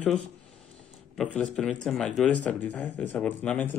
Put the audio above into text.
Lo que les permite mayor estabilidad. Desafortunadamente.